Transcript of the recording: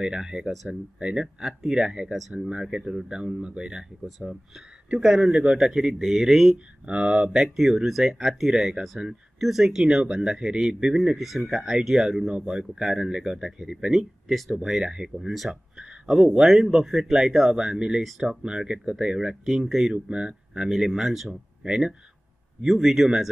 गइराखेका छन् हैन, आत्तिराखेका छन्, मार्केटहरू डाउनमा गइराखेको छ। त्यो कारणले गर्दाखेरि धेरै व्यक्तिहरू चाहिँ आत्तिरहेका छन्। त्यो चाहिँ किन भन्दाखेरि विभिन्न किसिमका आइडियाहरू नभएको कारणले गर्दाखेरि पनि त्यस्तो भइराखेको हुन्छ। अब वारेन बफेटलाई त अब हामीले स्टक मार्केटको त एउटा किङकै रूपमा हामीले मान्छौँ हैन। यो भिडियोमा।